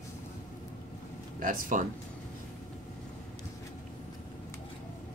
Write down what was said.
That's fun.